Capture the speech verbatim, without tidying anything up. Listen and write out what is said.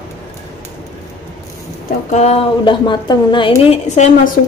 Tapioka udah mateng. Nah, ini saya masuk.